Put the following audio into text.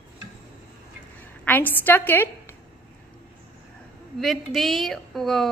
and stuck it with the